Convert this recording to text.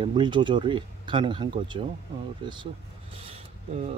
물 조절이 가능한 거죠. 그래서